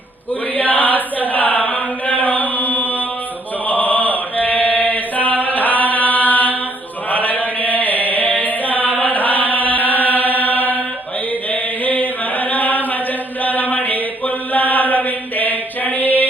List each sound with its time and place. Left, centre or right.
0.5 s chant: left